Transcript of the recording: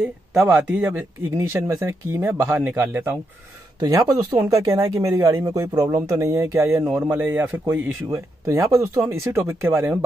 तब आती है जब इग्निशन में से की मैं बाहर निकाल लेता हूँ। तो यहाँ पर दोस्तों उनका कहना है कि मेरी गाड़ी में कोई प्रॉब्लम तो नहीं है, क्या ये नॉर्मल है या फिर कोई इशू है। तो यहाँ पर दोस्तों हम इसी टॉपिक के बारे में।